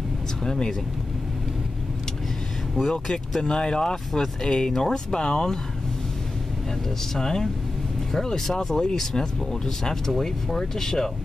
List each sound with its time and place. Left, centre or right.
0.5 s speech: centre
2.8 s speech: centre
4.1 s speech: centre
4.5 s speech: left
7.2 s speech: left